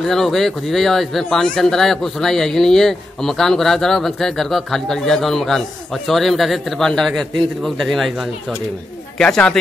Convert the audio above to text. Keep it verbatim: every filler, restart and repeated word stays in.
दिन हो गए खुदी गई और इसमें पानी चंद रहा है, कोई सुनाई है ही नहीं है। और मकान को रात बंद कर घर को खाली कर दिया दोनों मकान। और चौरे में डरे तिरपाल डर के तीन तीन डरे चौरे में। क्या चाहते?